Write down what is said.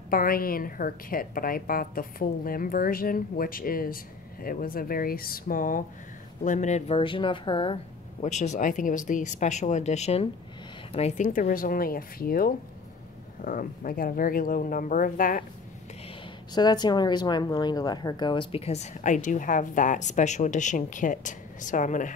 Buying her kit, but I bought the full limb version, which is, it was a very small, limited version of her, which is, I think it was the special edition. And I think there was only a few. I got a very low number of that. So that's the only reason why I'm willing to let her go, is because I do have that special edition kit. So I'm going to